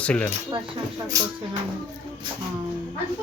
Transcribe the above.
ছিলেন? তার সংসার করছিলাম।